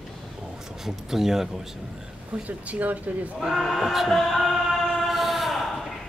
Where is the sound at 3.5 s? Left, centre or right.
Centre.